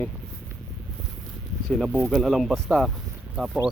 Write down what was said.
Sinabugan na lang basta. Tapos.